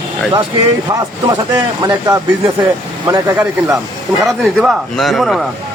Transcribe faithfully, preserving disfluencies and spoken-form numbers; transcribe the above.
তো আজকে এই ফার্স্ট তোমার সাথে মানে একটা বিজনেসে মানে একটা গাড়ি কিনলাম, তুমি খারাপ জিনিস দিবা? দিব না, না, না। না।